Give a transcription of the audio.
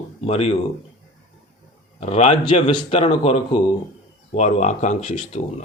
మరియు రాజ్య విస్తరణ కొరకు వారు ఆకాంక్షిస్తూ ఉన్నారు.